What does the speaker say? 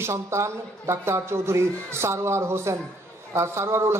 সন্তান ডাক্তার চৌধুরী সারোয়ার হোসেন, সারোয়ারুল।